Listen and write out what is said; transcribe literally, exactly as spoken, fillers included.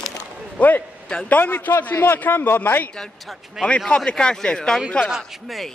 Wait, don't, don't be touching my camera, mate. Don't touch me. I'm in public access. Don't be touch me.